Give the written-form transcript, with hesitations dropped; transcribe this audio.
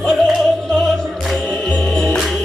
Полет наш.